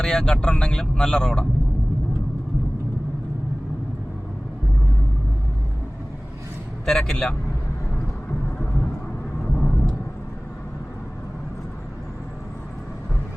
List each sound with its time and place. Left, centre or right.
0.0 s speech: centre
6.8 s speech: centre
9.6 s vehicle: centre